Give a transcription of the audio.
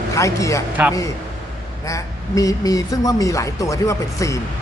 ท้ายเกียร์ ครับ มีนะมีซึ่งว่ามีหลายตัวที่ว่าเป็นซีล